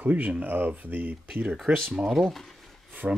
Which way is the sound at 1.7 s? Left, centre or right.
Right.